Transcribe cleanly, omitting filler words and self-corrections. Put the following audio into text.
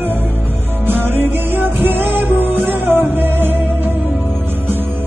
너를 기억해보려 해.